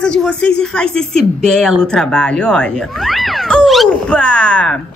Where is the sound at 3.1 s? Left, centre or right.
Centre.